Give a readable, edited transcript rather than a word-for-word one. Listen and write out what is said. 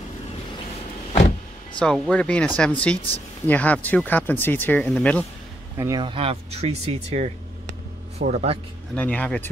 So with it being a 7 seats, you have two captain seats here in the middle, and you'll have three seats here further back, and then you have your two